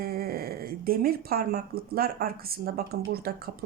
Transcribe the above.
Demir parmaklıklar arkasında, bakın burada kapı.